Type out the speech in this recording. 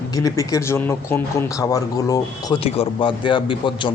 গিনিপিগের জন্য কোন কোন খাবারগুলো ক্ষতিকর বা দেয়া বিপজ্জনক?